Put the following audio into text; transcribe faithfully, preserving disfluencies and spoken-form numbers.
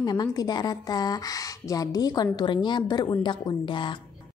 Memang tidak rata, jadi konturnya berundak-undak.